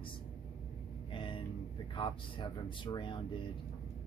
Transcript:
And the cops have him surrounded.